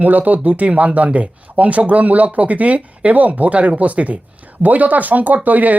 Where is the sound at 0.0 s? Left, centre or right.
Right.